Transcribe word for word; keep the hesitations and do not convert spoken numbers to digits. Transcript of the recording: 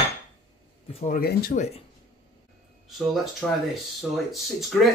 before I get into it. So let's try this. So it's, it's great.